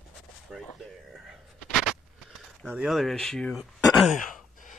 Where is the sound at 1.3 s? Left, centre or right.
Centre.